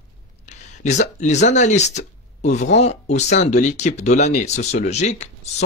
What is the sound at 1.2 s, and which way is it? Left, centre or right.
Speech, left.